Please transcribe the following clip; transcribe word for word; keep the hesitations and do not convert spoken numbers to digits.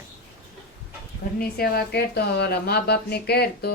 ઘરની સેવા કર તો ઓલા મા બાપની કર તો.